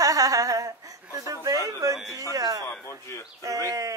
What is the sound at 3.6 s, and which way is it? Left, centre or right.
Speech, right.